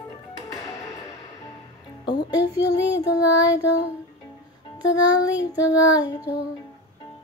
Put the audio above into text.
Oh, if you leave the light on, then I'll leave the light on.